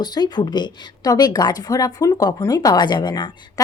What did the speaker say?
অবশ্যই ফুটবে, তবে গাছ ভরা ফুল কখনোই পাওয়া যাবে না।